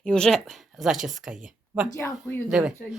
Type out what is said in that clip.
І вже зачіска є. Ба. Диви. Дякую, доця.